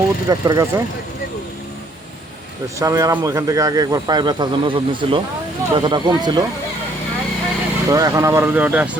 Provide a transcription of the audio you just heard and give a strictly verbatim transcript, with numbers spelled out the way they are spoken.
Homeopathy ডাক্তারের কাছে। তো স্বামী আর আম্মু এখান থেকে আগে একবার পায়ের ব্যথার জন্য ওষুধ নিয়েছিল, ব্যথাটা কমছিল। তো এখন আবার ওটা আসছে।